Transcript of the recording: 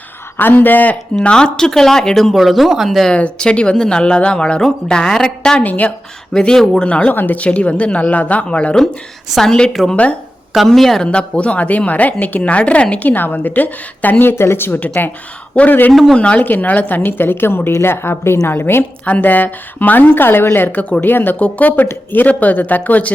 அந்த நாற்றுக்களாக இடும் பொழுதும் அந்த செடி வந்து நல்லா தான் வளரும். டைரெக்டாக நீங்கள் விதையை ஊடுனாலும் அந்த செடி வந்து நல்லா தான் வளரும். சன்லைட் ரொம்ப கம்மியாக இருந்தால் போதும். அதே மாதிரி இன்றைக்கி நடுற அன்னைக்கு நான் வந்துட்டு தண்ணியை தெளித்து விட்டுட்டேன். ஒரு 2-3 நாளைக்கு என்னால் தண்ணி தெளிக்க முடியல அப்படின்னாலுமே அந்த மண் கலவையில் இருக்கக்கூடிய அந்த கொக்கோபிட் ஈரப்பதத்தை தக்க வச்சு.